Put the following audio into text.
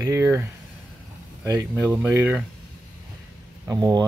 Here, 8 millimeter. I'm gonna